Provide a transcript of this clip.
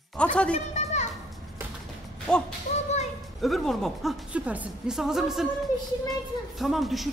At hadi. Oh. Öbür bonibon. Hah, süpersin. Nisa hazır mısın? Düşürmeye çalışıyorum. Tamam düşür.